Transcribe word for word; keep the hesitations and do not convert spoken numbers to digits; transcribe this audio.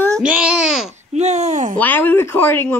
Meh. Meh. Why are we recording when